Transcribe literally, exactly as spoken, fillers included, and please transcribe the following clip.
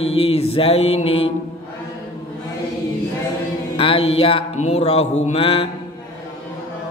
Mumayyizaini ayyamurahuma.